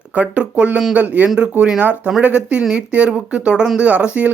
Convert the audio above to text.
கற்றுக் கொள்ளுங்கள் என்று கூறினார். தமிழகத்தில் நீட் தேர்வுக்கு தொடர்ந்து அரசியல்.